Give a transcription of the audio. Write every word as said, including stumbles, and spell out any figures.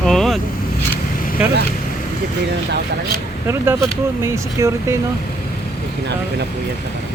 Oo. Pero, Wala. Disiplina ng tao talaga. Pero dapat po may security, no? Eh, sinabi ko na po yan sa